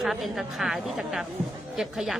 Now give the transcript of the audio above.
เป็นตะข่ายที่จะ เก็บขยะ